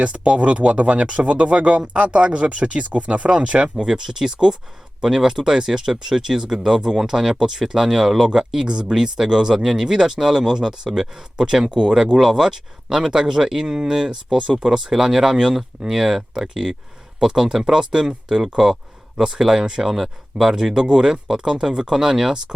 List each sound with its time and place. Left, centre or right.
0.0 s speech: right
4.0 s speech: centre